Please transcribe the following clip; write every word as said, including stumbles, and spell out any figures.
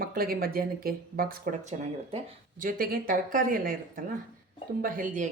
ಮಕ್ಕಳಿಗೆ ಮಧ್ಯಾಹ್ನಕ್ಕೆ ಬಾಕ್ಸ್ ಕೊಡೋಕ್ಕೆ ಚೆನ್ನಾಗಿರುತ್ತೆ. ಜೊತೆಗೆ ತರಕಾರಿ ಎಲ್ಲ ಇರುತ್ತಲ್ಲ, ತುಂಬ ಹೆಲ್ದಿಯಾಗಿ.